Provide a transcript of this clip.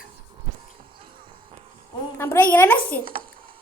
Oğlum Lan buraya gelemezsin.